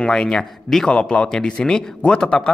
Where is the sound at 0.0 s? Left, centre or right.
Centre.